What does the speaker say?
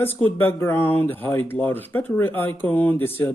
Passcode background, hide large battery icon, disable.